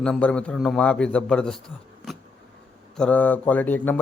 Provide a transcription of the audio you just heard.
Number मित्रांनो, माप आहे जबरदस्त. तर क्वालिटी एक नंबर.